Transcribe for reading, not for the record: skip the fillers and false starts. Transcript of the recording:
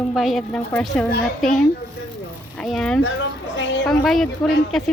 Yung bayad ng parcel natin. Ayan. Pangbayad ko rin kasi.